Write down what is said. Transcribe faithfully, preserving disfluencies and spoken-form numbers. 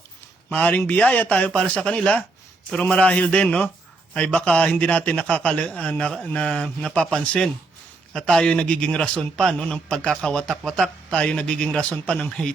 Maaring biyaya tayo para sa kanila, pero marahil din, no, ay baka hindi natin nakakala, uh, na, na, napapansin. At tayo nagiging rason pa, no, ng pagkakawatak-watak, tayo nagiging rason pa ng hate.